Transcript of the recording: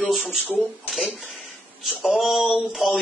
From school, okay? It's all poly.